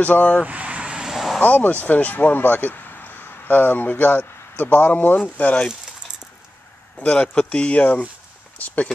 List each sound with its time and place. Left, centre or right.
0.0 s speech: left
0.5 s vehicle: right
1.1 s a sound: centre
1.4 s speech: left
7.0 s speech: left
8.5 s a sound: left